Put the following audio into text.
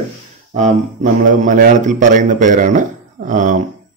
നമ്മൾ മലയാളത്തിൽ പറയുന്ന പേരാണ്.